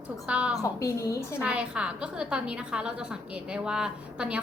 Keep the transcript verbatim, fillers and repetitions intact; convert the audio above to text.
ถูกต้อง ของปีนี้ใช่ไหม ใช่ค่ะ ก็คือตอนนี้นะคะเราจะสังเกตได้ว่าตอนนี้